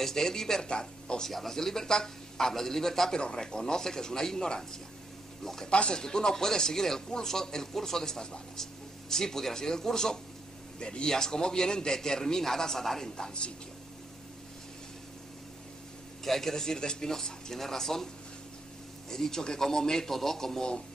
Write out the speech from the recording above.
De libertad, o si hablas de libertad, habla de libertad, pero reconoce que es una ignorancia. Lo que pasa es que tú no puedes seguir el curso de estas balas. Si pudieras seguir el curso, verías cómo vienen determinadas a dar en tal sitio. ¿Qué hay que decir de Spinoza? Tiene razón. He dicho que como método, como